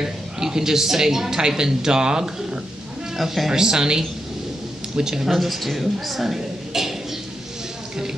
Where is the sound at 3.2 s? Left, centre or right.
Centre.